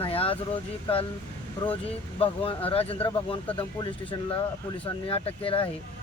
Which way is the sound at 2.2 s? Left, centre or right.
Left.